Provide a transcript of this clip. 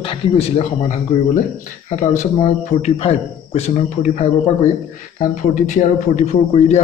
থাকি গৈছিলে সমাধান কৰিবলৈ। আৰু তাৰপিছত মই 45, কুৱেশ্যন নম্বৰ 45ৰ পৰা কৰিম, কাৰণ 43 আৰু 44 কৰি দিয়া।